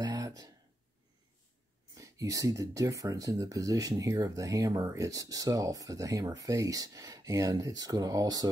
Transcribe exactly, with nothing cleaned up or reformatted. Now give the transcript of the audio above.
That you see the difference in the position here of the hammer itself, the hammer face, and it's gonna also